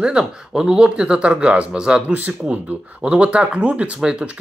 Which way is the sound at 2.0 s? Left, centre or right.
Right.